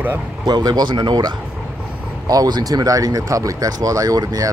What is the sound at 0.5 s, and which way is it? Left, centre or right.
Speech, right.